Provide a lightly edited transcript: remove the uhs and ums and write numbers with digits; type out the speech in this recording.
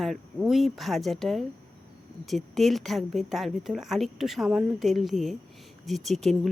আর ওই ভাজাটার যে তেল থাকবে তার ভেতর আরেকটু সামান্য তেল দিয়ে যে চিকেনগুলো।